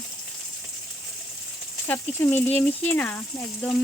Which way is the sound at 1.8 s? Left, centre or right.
Left.